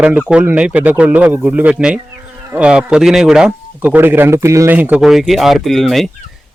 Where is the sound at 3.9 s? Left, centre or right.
Right.